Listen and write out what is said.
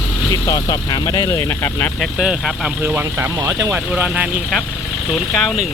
ติดต่อสอบถามมาได้เลยนะครับนัดแท็กเตอร์ครับอำเภอวังสามหมอจังหวัดอุดรธานีครับ 091